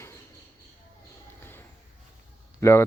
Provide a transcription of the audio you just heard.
ലോക.